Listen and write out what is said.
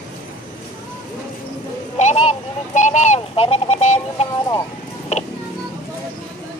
Kanan, gilid kanan, para makadaan yung mga ano.